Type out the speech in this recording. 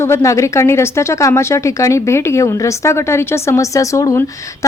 सोबत नागरिकांनी रस्त्याच्या कामाच्या ठिकाणी भेट घेऊन रस्ता गटारीच्या समस्या सोडवून.